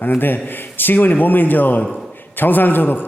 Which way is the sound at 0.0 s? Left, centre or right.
Left.